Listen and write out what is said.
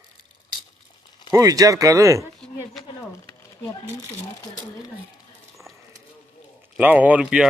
હું વિચાર કરે. લાવ 100 રૂપિયા.